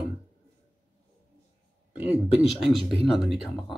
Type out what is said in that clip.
Bin ich eigentlich behindert, wenn die Kamera